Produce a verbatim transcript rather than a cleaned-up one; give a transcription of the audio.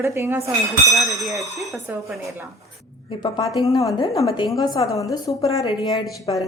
தேங்காய் சாதம் சூப்பராக ரெடி ஆகிடுச்சு. இப்போ சர்வ் பண்ணிடலாம். இப்போ பார்த்தீங்கன்னா வந்து நம்ம தேங்காய் சாதம் வந்து சூப்பராக ரெடி ஆகிடுச்சு பாருங்கள்.